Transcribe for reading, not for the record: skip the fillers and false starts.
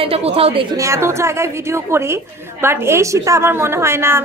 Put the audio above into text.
এটা কোথাও দেখিনি, এত জায়গায় ভিডিও করি, বাট এই সীতা আমার মনে হয় না।